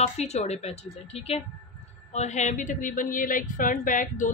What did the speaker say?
काफ़ी चौड़े पैचेस हैं, ठीक है। और हैं भी तकरीबन ये like front back दोनों।